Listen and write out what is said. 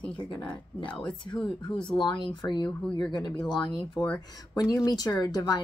Think you're gonna know. It's who's longing for you, who you're gonna be longing for. When you meet your divine